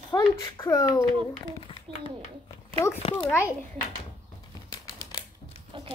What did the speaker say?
Honchkrow. Looks cool, right? Okay.